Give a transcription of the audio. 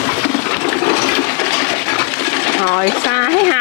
Rồi xa thấy.